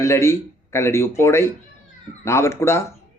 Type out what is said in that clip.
Kallady, Kallady Uppodai, Navatkuda,